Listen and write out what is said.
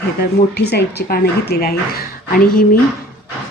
तर मोठी साईजची पानं घेतलेली आहेत आणि ही मी.